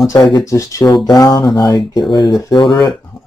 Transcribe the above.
Once I get this chilled down and I get ready to filter it,